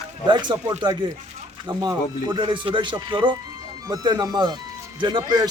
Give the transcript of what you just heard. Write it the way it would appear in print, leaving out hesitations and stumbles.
Back support ಆಗಿ ನಮ್ಮ ಕೋಡಳ್ಳಿ ಸುರೇಶ್ ಅಪ್ಪನವರು ಮತ್ತು ನಮ್ಮ ಜನಪ್ರಿಯ.